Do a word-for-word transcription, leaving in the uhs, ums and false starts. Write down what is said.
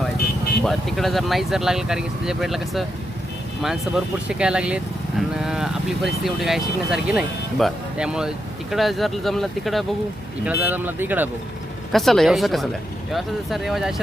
बरं. तर तिकडं जर नाही जर लागलं, कारण की सध्याच्या पिरियडला कसं माणसं भरपूर शिकायला लागलेत आणि आपली परिस्थिती एवढी काही शिकण्यासारखी नाही. बर. त्यामुळे तिकडं जर जमलं तिकडं बघू, इकडं जर जमलं तर इकडं बघू. कसाला व्यवसाय कसाला आहे? व्यवसाय सर रेवाज अशा.